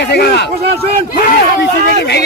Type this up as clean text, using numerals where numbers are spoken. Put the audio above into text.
প্রশাসন।